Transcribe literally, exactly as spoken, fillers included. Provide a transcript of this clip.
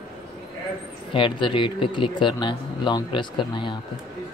At the rate पे click करना है, लॉन्ग प्रेस करना है यहाँ पे।